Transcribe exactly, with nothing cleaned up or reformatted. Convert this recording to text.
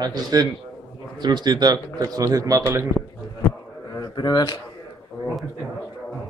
Kristinn, þrjú stig í dag, þetta er svona þitt mat á leiknum. Eh, Byrjum vel og.